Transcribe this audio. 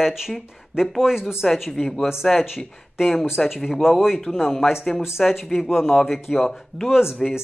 Depois do 7,7, temos 7,8? Não, mas temos 7,9 aqui, ó, duas vezes.